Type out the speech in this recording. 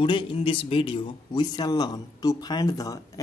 Today in this video we shall learn to find the